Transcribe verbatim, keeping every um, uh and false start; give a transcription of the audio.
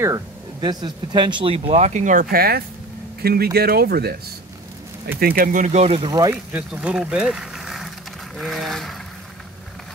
Here, this is potentially blocking our path. Can we get over this? I think I'm gonna go to the right just a little bit, and